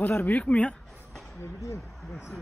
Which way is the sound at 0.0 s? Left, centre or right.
Left.